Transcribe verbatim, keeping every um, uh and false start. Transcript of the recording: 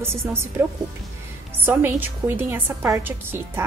Vocês não se preocupem. Somente cuidem essa parte aqui, tá?